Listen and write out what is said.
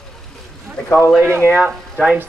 Nicole leading out. James.